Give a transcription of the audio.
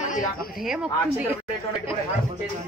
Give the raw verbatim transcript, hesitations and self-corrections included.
ఒకటే మొక్కుంది.